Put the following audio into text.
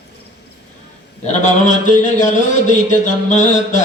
যারা বাবা মা চলে গেল দুইটা জান্নাত।